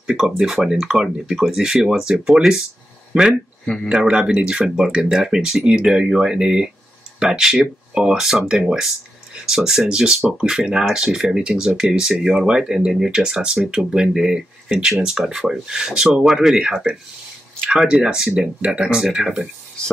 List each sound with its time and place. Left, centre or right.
0.0 s speech: centre
3.6 s speech: centre
4.1 s speech: centre